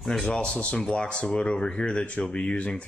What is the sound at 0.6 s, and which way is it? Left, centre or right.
Speech, left.